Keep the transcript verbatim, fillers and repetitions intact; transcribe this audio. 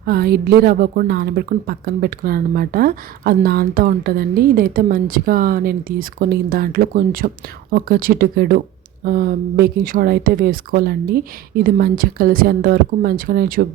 ఇడ్లీ రవ్వ కూడా నానబెట్టుకుని పక్కన పెట్టుకున్నాను అనమాట. అది నానుతూ ఉంటుందండి. ఇదైతే మంచిగా నేను తీసుకొని దాంట్లో కొంచెం ఒక చిటికెడు బేకింగ్ సోడా అయితే వేసుకోవాలండి. ఇది మంచిగా కలిసేంత వరకు మంచిగా నేను.